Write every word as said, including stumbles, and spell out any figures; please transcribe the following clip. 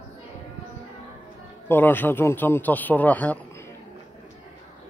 فراشة تمتص الرحيق.